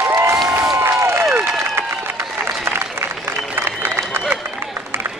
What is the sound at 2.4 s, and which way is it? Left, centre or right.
Applause, right.